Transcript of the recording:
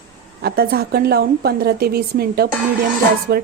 आता झाकण लावून 15 ते 20 मिनटं मीडियम गॅसवर.